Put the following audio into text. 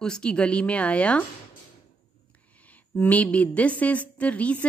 उसकी गली में आया। Maybe this is the reason.